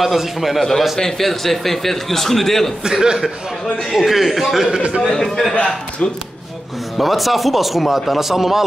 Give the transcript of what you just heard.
Als die van mij, nou, dat was 45, 7, 45. Je kunt schoenen delen. Oké. Is goed? Maar wat zou voetbalschoenmaat dan? Dat zou normale.